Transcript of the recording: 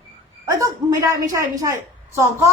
เอ้ยต้องไม่ได้ไม่ใช่ไม่ใช่สองก้อน